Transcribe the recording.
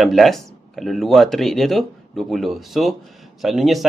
Kalau luar thread dia tu 20. So selalunya.